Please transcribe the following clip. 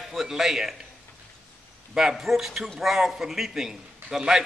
Lightfoot Ladd. By brooks too broad for leaping, the light.